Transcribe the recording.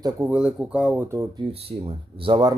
Таку велику каву, то п'ють всі ми. Заварна.